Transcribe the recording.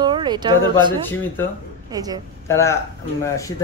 এটা যাদের বাজেট সীমিত, এই যে তারা।